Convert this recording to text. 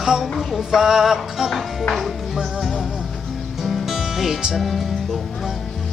เขาฝากคำพูดมา ให้ฉันบอกว่า